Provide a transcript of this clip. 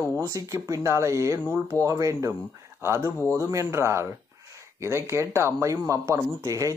ஊசிக்கு பின்னாலேயே நூல் போக வேண்டும், அது போதும் என்றார். இதை கேட்ட அம்மையும் அப்பனும் திகை.